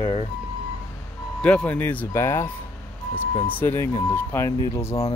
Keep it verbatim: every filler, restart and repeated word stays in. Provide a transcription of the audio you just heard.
There. Definitely needs a bath. It's been sitting and there's pine needles on it.